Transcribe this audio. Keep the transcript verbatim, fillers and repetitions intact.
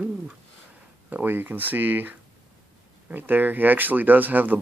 That way you can see right there. He actually does have the